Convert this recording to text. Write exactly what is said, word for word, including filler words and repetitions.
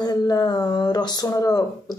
ହେଲା ରସୁଣର।